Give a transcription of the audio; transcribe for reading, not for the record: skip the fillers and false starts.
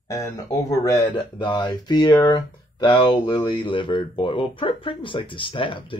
And overread thy fear, thou lily-livered boy. Well, prick was like to stab.